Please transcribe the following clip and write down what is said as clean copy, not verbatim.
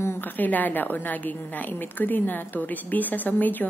Kakilala o naging na-meet ko din na tourist visa. So medyo